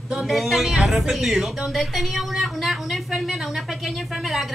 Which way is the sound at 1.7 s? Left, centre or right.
Centre.